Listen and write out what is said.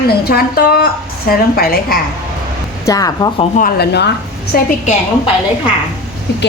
1 ช้อนโต๊ะใส่ลงไปเลยค่ะ จ้าพอของฮ้อนแล้วเนาะใส่พริกแกงลงไปเลยค่ะพริกแก